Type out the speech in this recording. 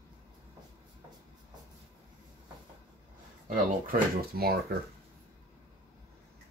I got a little crazy with the marker.